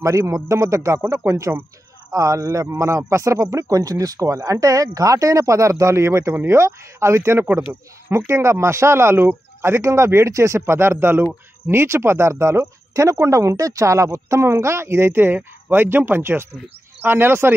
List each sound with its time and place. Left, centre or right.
0.0 s a man's voice: right